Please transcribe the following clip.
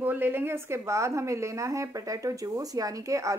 बोल ले लेंगे। उसके बाद हमें लेना है पोटैटो जूस यानी कि आलू।